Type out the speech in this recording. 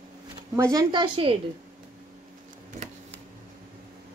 Magenta shade.